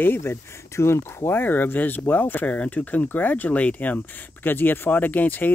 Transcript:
David to inquire of his welfare and to congratulate him because he had fought against